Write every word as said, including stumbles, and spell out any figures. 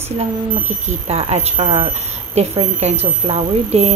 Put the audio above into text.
Silang makikita at saka different kinds of flower din.